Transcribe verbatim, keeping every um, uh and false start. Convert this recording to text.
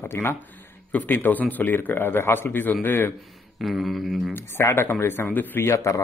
பார்த்தீங்கன்னா fifteen thousand சொல்லியிருக்கு. அது ஹாஸ்டல் ஃபீஸ் வந்து ஷேர்ட் அக்காமடேஷன் வந்து ஃப்ரீயாக தர்றாங்க.